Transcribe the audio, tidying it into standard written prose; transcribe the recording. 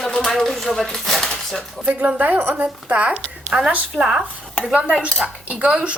No bo mają różowe truskawki w środku. Wyglądają one tak, a nasz fluff wygląda już tak. I go już